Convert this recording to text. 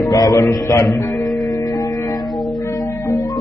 Kawerusan.